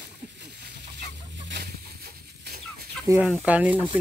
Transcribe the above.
Yan, kanin ang.